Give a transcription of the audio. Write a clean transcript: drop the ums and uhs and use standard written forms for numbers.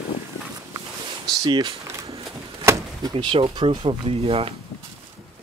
See if we can show proof of the